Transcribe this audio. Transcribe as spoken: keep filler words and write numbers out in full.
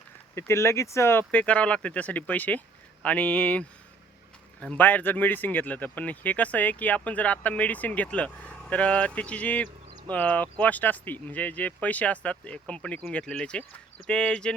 तर ते लगेच पे करावं लागतं त्यासाठी पैसे. आणि बाहेर जर मेडिसिन घेतलं तर. पण हे कसं आहे की आपण जर आत्ता मेडिसिन घेतलं तर अ, त्याची जी कॉस्ट असती, म्हणजे जे पैसे असतात कंपनीकडून घेतलेल्याचे, तर ते जे.